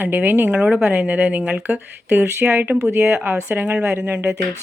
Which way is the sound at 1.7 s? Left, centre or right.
Right.